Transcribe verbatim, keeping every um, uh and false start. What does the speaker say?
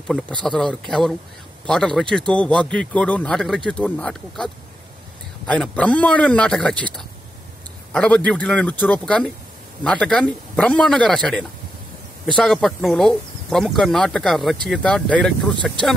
ప్రసాదరావు గారు కేవలం పాటల రచయితో, వాగ్గేయకాడో, నాటక రచయితో నాటకం కాదు, ఆయన బ్రహ్మాండమైన నాటక రచయిత. అడవదీవిటిలోని నృత్య రూపకాన్ని, నాటకాన్ని బ్రహ్మాండంగా రాశాడు ఆయన. విశాఖపట్నంలో ప్రముఖ నాటక రచయిత, డైరెక్టర్ సత్యానంద.